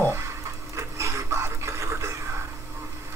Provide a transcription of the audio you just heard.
That anybody can ever do.